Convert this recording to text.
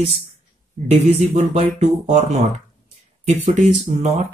Is divisible by 2 or not. If it is not